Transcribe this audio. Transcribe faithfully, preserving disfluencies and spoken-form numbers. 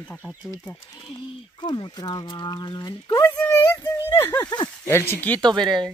Cachucha. ¿Cómo trabajan? ¿Cómo se ve este? Mira. El chiquito, mire.